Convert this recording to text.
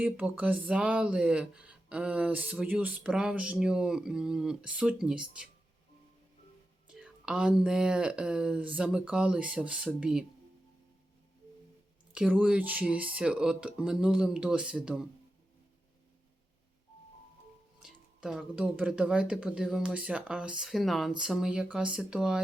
Показали свою справжню сутність, а не замикалися в собі, керуючись от минулим досвідом. Так, добре, давайте подивимося, а з фінансами яка ситуація?